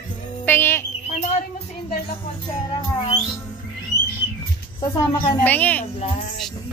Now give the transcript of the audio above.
Pengi. Panoorin mo si Inday Lakwachera ha. Sasama ka na Pengi. sa vlog.